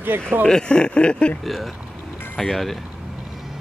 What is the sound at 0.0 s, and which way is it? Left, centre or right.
Speech, right.